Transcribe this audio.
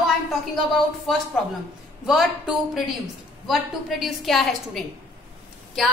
I am talking about first problem, what to produce. What to produce क्या है student? क्या